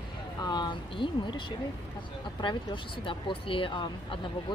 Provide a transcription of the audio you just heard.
И мы решили отправить Лешу сюда после одного года.